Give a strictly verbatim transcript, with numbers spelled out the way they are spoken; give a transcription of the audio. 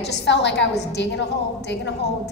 I just felt like I was digging a hole, digging a hole,